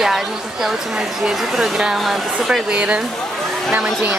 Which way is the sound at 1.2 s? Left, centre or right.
Centre.